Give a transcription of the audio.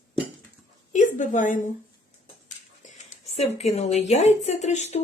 І збиваємо. Все вкинули яйця 3 штуки.